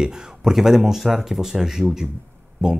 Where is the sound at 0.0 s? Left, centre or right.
Centre.